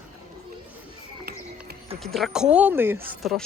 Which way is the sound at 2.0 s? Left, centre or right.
Centre.